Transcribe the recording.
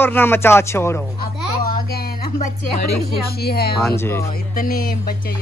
ना मचा छोड़ो। अब तो आ गए हैं ना बच्चे, बड़ी खुशी है। हाँ जी। इतने बच्चे।